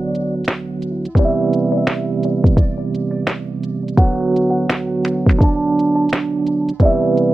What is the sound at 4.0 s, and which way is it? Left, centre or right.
Music, centre.